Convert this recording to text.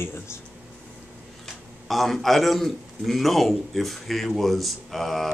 Is. I don't know if he was.